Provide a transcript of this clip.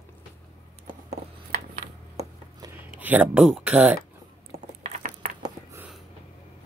You got a boot cut.